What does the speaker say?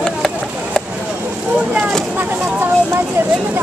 मान्छेहरू।